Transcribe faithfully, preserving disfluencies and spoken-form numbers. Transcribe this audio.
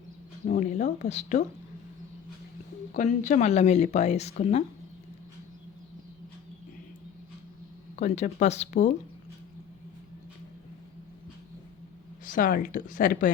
నూనెలో ఫస్ట్ కొంచెం అల్లం వెల్లిపాయ వేసుకున్న, కొంచెం పసుపు, సాల్ట్ సరిపోయే.